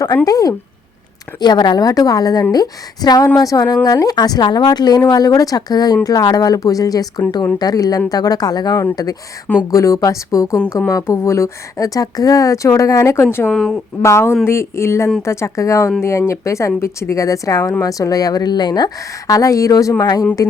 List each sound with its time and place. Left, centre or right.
0.3 s speech: left
1.4 s a woman's voice: left
9.6 s speech: left
13.2 s speech: left
13.5 s speech: centre
14.0 s speech: left
19.3 s speech: left
20.0 s a woman's voice: left